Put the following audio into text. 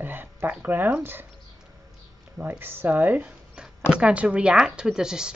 background, like so. That's going to react with the